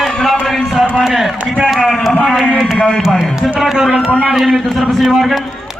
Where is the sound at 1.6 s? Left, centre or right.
Centre.